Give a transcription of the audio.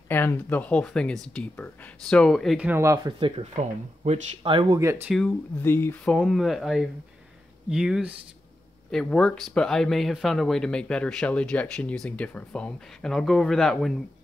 And the whole thing is deeper. So it can allow for thicker foam, which I will get to. The foam that I've used, it works, but I may have found a way to make better shell ejection using different foam. And I'll go over that when